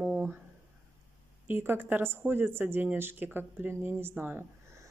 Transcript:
И как-то расходятся денежки, как, блин, я не знаю.